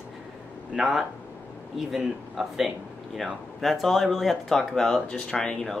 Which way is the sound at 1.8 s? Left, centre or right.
Centre.